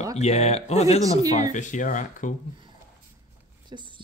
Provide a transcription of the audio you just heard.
Yeah. Oh, there's another firefish. Yeah, all right, cool. Just.